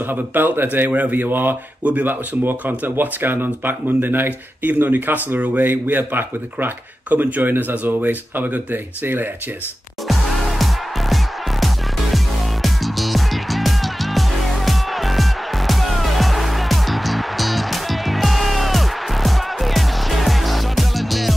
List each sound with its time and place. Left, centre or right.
0.1 s speech: right
1.8 s speech: right
10.0 s music: centre
12.6 s music: centre